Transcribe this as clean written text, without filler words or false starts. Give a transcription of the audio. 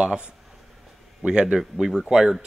Off. We required